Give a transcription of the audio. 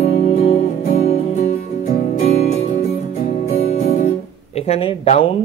এখানে ডাউন।